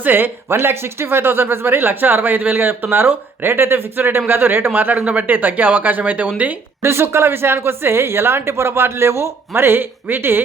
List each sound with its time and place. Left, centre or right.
0.0 s speech: right
6.8 s speech: right